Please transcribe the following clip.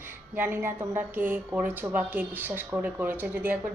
জানি না তোমরা কে করেছো বা কে বিশ্বাস করে করেছো। যদি একবার।